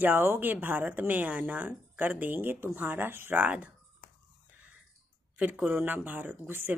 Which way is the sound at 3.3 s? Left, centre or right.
Right.